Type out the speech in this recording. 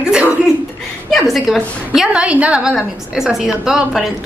Está bonita. Ya no sé qué más. Ya no hay nada más, amigos. Eso ha sido todo para el